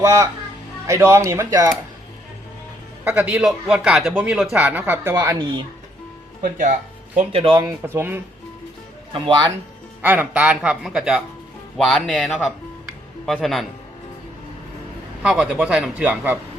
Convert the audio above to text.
ว่าไอ้ดองนี่มันจะ ปกติรสวอดก้าจะบ่มีรสชาตินะครับ แต่ว่าอันนี้ ผมจะดองผสม น้ำหวานน้ำตาลครับ มันก็จะหวานแน่เนาะครับ เพราะฉะนั้น เฮาก็จะบ่ใส่น้ำเชื่อมครับ